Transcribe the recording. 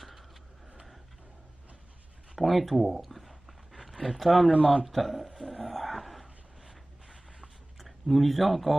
Point 3. Le tremblement de terre. Nous lisons encore.